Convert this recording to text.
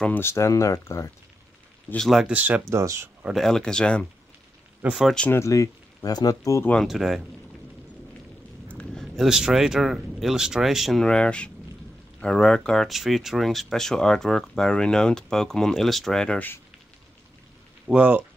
From the standard card, just like the Zapdos or the Alakazam. Unfortunately, we have not pulled one today. Illustration rares are rare cards featuring special artwork by renowned Pokemon illustrators. Well,